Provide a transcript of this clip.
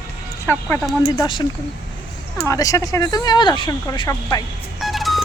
সব কটা মন্দির দর্শন করি। আমাদের সাথে সাথে তুমিও দর্শন করো সবাই।